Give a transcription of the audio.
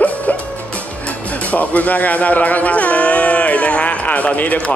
ขอบคุณมากครับน่ารักมากๆเลยนะฮะตอนนี้เดี๋ยวขอ